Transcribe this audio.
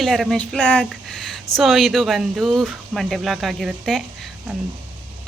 Ramesh vlog. So ಇದು ಒಂದು Monday vlog ಆಗಿರುತ್ತೆ.